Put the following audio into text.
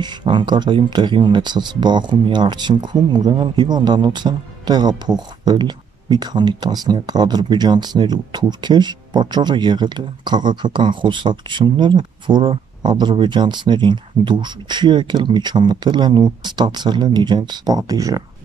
Անկարայում տեղի ունեցած բախումի արդյունքում ուրեմն հիվանդանոց են տեղափոխվել մի քանի տասնյակ ադրբեջանցիներ ու թուրքեր։ Պատճառը եղել է քաղաքական խոսակցությունները, որը ադրբեջանցիներին դուր չի եկել, միջամտել են ու ստացել են իրենց պատիժը։